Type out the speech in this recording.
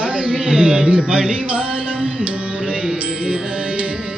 வழிவாலம் முறையே.